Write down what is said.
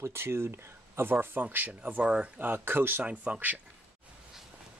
Amplitude of our function, of our cosine function.